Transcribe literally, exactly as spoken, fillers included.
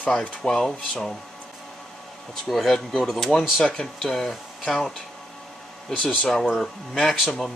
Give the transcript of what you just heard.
five twelve. So let's go ahead and go to the one second uh, count. This is our maximum.